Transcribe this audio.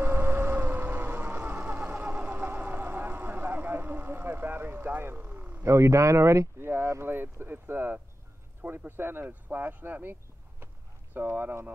My battery's dying. Oh, you're dying already? Yeah, I'm late. It's 20% and it's flashing at me. So I don't know.